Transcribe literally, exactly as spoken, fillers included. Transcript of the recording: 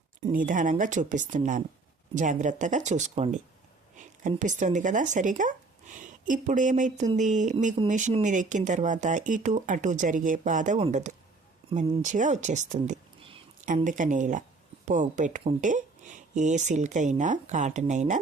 నిదానంగా చూపిస్తున్నాను, జాగ్రత్తగా చూసుకోండి. కనిపిస్తుంది కదా సరిగా? ఇప్పుడు ఏమవుతుంది, మీకు మిషన్ మీద ఎక్కిన తర్వాత ఇటు అటు జరిగే బాధ ఉండదు, మంచిగా వచ్చేస్తుంది. అందుకనే ఇలా పోగు పెట్టుకుంటే ఏ సిల్క్ అయినా కాటన్ అయినా.